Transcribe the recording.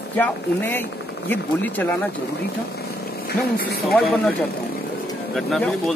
क्या उन्हें ये गोली चलाना जरूरी था? मैं उनसे सवाल करना चाहता हूँ। घटना।